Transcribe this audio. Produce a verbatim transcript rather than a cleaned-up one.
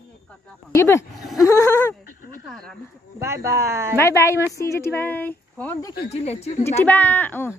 ये बे। Bye bye. Bye bye मासी, जेठी बाय। फोन देखि जिले जेठी बा। ओ।